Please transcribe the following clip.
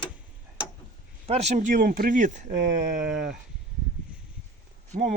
Першим ділом привіт моєму.